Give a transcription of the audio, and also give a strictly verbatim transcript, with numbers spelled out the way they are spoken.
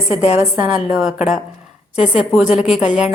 దేవస్థానాల్లో అక్కడ చేసే పూజలకి, కళ్యాణ.